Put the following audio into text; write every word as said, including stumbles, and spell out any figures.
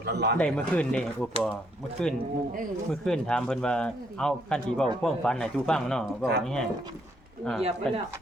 ร้อนๆ ได้เมื่อคืนเด้โอปอเมื่อคืนเมื่อคืนถามเพิ่นว่าเอาคันที่เว้าความฝันให้สู่ฟังเนาะเว้าง่ายๆอ่า เหยียบไปแล้ว